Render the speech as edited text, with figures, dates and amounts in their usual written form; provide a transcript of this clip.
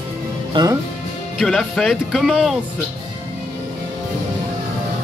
1. Que la fête commence!